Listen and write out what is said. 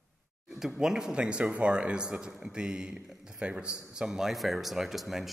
The wonderful thing so far is that the favourites, some of my favourites that I've just mentioned,